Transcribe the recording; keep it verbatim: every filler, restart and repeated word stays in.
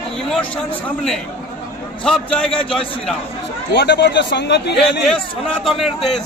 Emotion সামনে, সব জায়গায় জয় Shriram. What about the Sanghati rally? এ দেশ সনাতনের দেশ।